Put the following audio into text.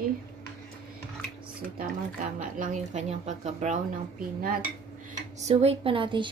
So, tamang-tama lang yung kanyang pagka-brown ng peanut. So, wait pa natin.